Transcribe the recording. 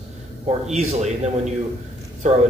more easily. And then when you throw